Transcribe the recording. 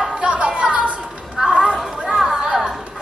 야, 나 화장실. 아, 뭐야.